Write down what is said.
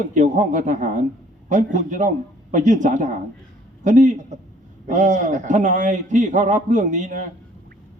เกี่ยวข้องกับทหาร เพราะฉะนั้นคุณจะต้องไปยื่นศาลทหารคราวนี้ ทนายที่เขารับเรื่องนี้นะ